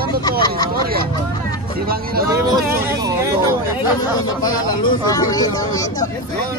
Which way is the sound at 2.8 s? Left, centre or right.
Centre.